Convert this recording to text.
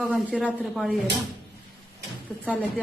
दोघांची रात्रपाळी आहे ना, तर चालल्या.